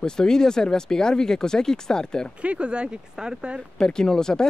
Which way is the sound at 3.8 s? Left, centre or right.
Centre.